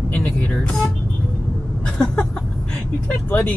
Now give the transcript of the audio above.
Indicators. You can't bloody